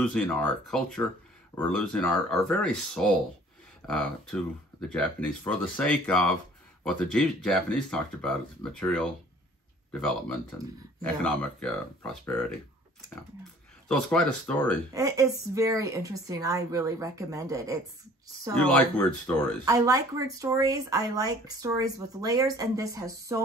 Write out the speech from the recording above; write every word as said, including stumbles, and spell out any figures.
Losing our culture, we're losing our, our very soul uh, to the Japanese for the sake of what the G- Japanese talked about, is material development and Yeah. economic uh, prosperity. Yeah. So it's quite a story. It's very interesting. I really recommend it. It's so... You like weird stories. I like weird stories. I like stories with layers, and this has so